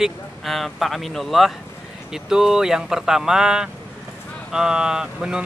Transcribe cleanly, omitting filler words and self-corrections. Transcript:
Pak Aminullah itu yang pertama.